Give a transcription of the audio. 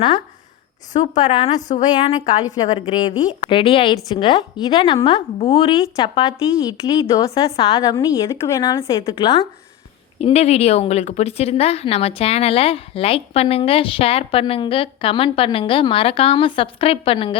சூப்பரான சுவையான cauliflower gravy ready ஆயிடுச்சுங்க. இதை நம்ம பூரி, சப்பாத்தி, இட்லி, தோசை, சாதம்னு எதுக்கு வேணாலும் சேர்த்துக்கலாம். இந்த வீடியோ உங்களுக்கு பிடிச்சிருந்தா நம்ம சேனலை லைக் பண்ணுங்கள், ஷேர் பண்ணுங்கள், கமெண்ட் பண்ணுங்கள், மறக்காமல் சப்ஸ்கிரைப் பண்ணுங்கள்.